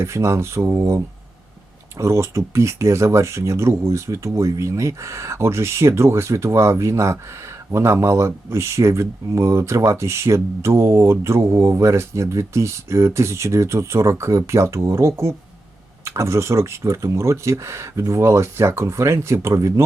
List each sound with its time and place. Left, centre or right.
0.0 s speech: right